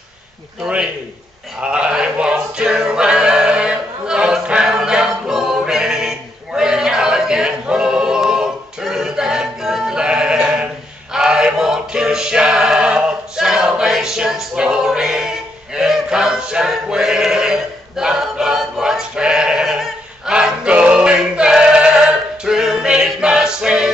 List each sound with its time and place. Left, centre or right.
0.6 s a man's voice: centre
1.6 s music: centre
11.1 s chant: centre